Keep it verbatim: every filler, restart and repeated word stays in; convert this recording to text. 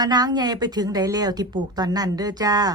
นางใหญ่ไปถึงใดแล้วที่ปลูกตอนนั้นเด้อจ้า